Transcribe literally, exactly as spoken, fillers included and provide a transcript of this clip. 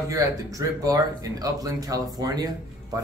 Here at the Drip Bar in Upland, California. About